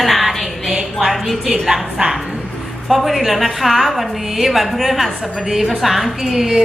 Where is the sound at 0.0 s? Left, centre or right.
Centre.